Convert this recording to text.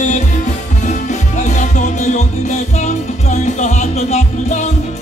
I just told you the down, trying to hard to knock me down.